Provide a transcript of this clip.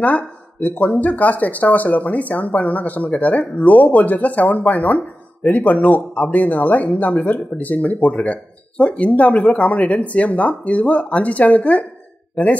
இது கொஞ்சம் காஸ்ட் எக்ஸ்ட்ராவாக செலவு பண்ணி 7.1 கஸ்டமர் கேட்டார். லோ பட்ஜெட்டில் 7.1 ரெடி பண்ணும் அப்படிங்கிறதுனால தான் இந்த ஆம்பிளிஃபயர் இப்போ டிசைன் பண்ணி போட்டிருக்கேன். ஸோ இந்த amplifier common return same தான். இது 5 சேனலுக்கு கணேஷ்.